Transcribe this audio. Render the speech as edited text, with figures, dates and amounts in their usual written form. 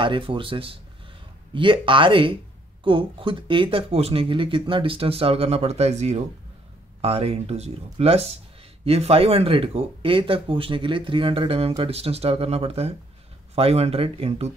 RA forces. ये RA को खुद A तक पहुंचने के लिए कितना डिस्टेंस ट्रैवल करना पड़ता है, 0, RA into 0 plus ये 500 को A तक पहुंचने के लिए 300 mm का डिस्टेंस ट्रैवल करना पड़ता है, 500 इंटू।